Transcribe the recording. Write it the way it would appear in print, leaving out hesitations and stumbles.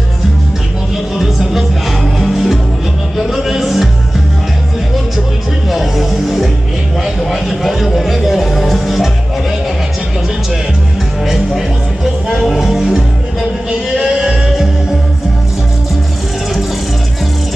Y Loco Rosa Loca, los ladrones, para ese Poncho Pingüino, el Waldo Valle Pollo Borrego, para Morena Machito Liche, el famoso Coco, ¿con quién?